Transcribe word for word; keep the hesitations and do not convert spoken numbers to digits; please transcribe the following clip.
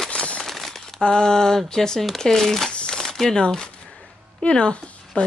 Uh, just in case, you know, you know. But.